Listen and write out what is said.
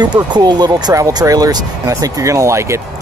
Super cool little travel trailers, and I think you're going to like it.